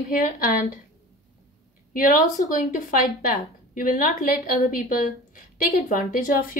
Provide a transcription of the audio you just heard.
Here, and you're also going to fight back. You will not let other people take advantage of you.